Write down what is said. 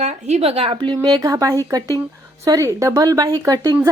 ही बघा आपली मेघा बाही cutting, sorry, double बाही कटिंग.